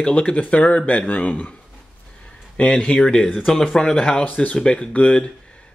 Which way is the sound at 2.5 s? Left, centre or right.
Left.